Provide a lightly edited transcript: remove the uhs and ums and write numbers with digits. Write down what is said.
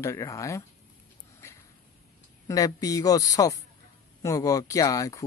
Dat ra ai. Ndai P gaw soft ngu gaw kya ai hku.